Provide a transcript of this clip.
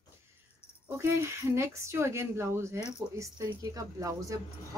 Okay, next जो again blouse है वो इस तरीके का ब्लाउज है। बहुत